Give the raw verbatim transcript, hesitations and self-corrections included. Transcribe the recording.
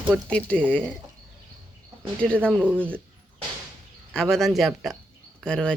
கொத்திட்டு விட்டுட்டு தான் போகுது. அவள் தான் சாப்பிட்டா கருவாச்சி.